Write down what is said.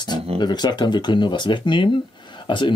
Weil wir gesagt haben, wir können nur was wegnehmen. Also in